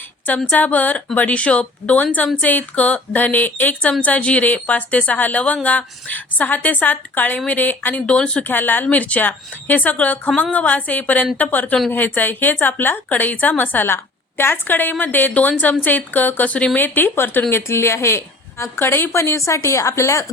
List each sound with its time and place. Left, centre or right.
0.3 s a woman's voice: left
8.0 s speech: centre
8.4 s a woman's voice: left
17.5 s speech: left
18.8 s a woman's voice: left
19.1 s a woman's voice: left